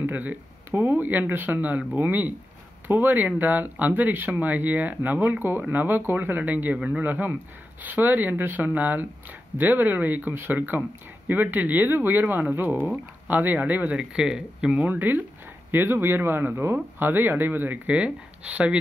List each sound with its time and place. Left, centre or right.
0.0 s speech: right
14.9 s speech: right